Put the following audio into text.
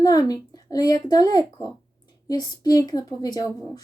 Nami, ale jak daleko? Jest piękna, powiedział wąż.